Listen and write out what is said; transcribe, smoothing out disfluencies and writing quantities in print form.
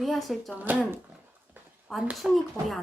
주의하실 점은 완충이 거의 안